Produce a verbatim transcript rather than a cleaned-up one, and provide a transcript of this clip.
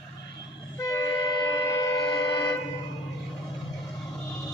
(no speech)